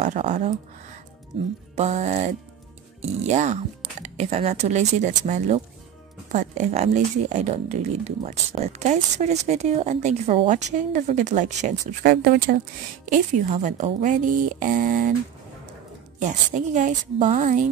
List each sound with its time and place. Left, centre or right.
0.0 s speech: right
1.8 s speech: right
16.2 s speech: right